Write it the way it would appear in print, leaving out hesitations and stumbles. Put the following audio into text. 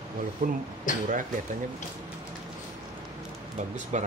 Walaupun murah, kelihatannya bagus barang.